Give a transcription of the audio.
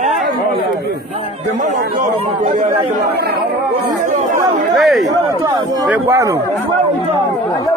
The man of God kwukwere ya. Hey, lekwanụ.